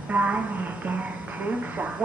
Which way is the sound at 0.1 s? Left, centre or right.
Right.